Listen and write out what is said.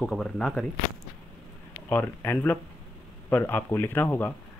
को कवर ना करें। और एनवलप पर आपको लिखना होगा।